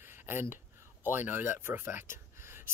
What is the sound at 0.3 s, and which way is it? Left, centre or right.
Speech, right.